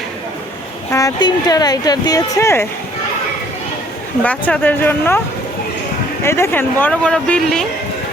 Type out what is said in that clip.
তিনটা রাইটার দিয়েছে বাচ্চাদের জন্য। এই দেখেন বড় বড় বিল্ডিং।